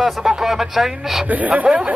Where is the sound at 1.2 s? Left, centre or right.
Right.